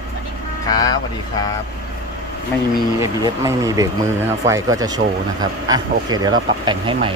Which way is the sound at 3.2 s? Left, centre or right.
Centre.